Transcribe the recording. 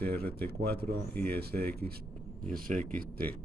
SRT4 y SXT.